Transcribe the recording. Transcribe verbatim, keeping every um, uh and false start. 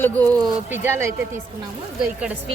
నాలుగు పిజ్జాలు అయితే తీసుకున్నాము. ఇగో ఇక్కడ స్వీట్.